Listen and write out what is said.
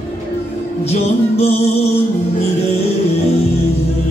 جان بان می‌ره.